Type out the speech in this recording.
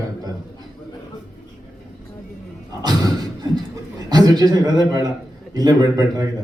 ಅಂತ. ಆ ಸಿಚುವೇಶನ್ ಇರೋದೇ ಬೇಡ, ಇಲ್ಲೇ ಬೆಟರ್ ಆಗಿದೆ.